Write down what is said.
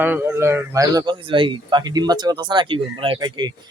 ভাইয়ের লোক কথা, ভাই পাখি ডিম বাচ্চা করতেছে না, কি করবো? প্রায় কয় কি।